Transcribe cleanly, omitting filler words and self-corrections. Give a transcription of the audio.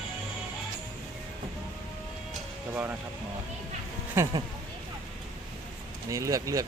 เบาๆนะครับหมอ อันนี้เลือก